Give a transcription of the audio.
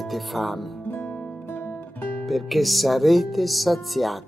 Fame, perché sarete saziati.